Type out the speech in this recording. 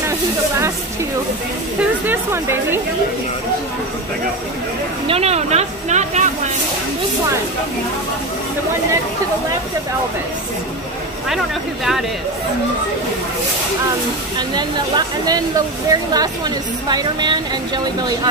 Know who the last two. Who's this one, baby? No, not that one. This one. The one next to the left of Elvis. I don't know who that is. And then the very last one is Spider-Man and Jelly Belly.